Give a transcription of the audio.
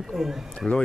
לא.